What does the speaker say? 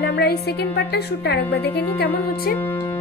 আমরা এই সেকেন্ড পার্টটার সুরটা আরেকবার দেখে নিই কেমন হচ্ছে।